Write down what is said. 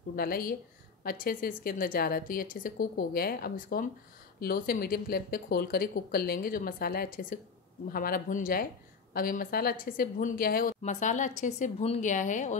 डाला, ये अच्छे से इसके अंदर जा रहा है, तो ये अच्छे से कुक हो गया है। अब इसको हम लो से मीडियम फ्लेम पे खोल कर ही कुक कर लेंगे, जो मसाला अच्छे से हमारा भुन जाए। अब ये मसाला अच्छे से भुन गया है और मसाला अच्छे से भुन गया है और।